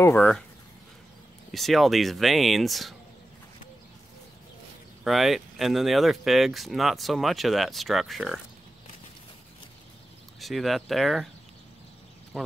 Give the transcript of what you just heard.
Over, you see all these veins, right? And then the other figs, not so much of that structure. See that there? It's more